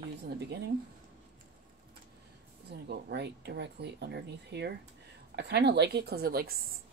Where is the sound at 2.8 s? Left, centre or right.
Right.